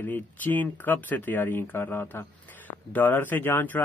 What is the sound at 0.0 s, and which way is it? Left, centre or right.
Speech, left.